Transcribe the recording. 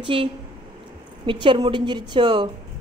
Mixture முடிஞ்சிருச்சோ?